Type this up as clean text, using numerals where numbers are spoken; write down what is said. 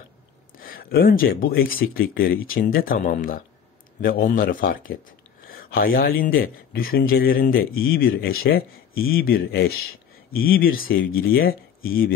Önce bu eksiklikleri içinde tamamla ve onları fark et. Hayalinde, düşüncelerinde iyi bir eşe, iyi bir eş, iyi bir sevgiliye, iyi bir